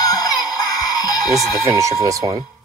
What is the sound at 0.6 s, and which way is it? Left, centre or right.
Music, left.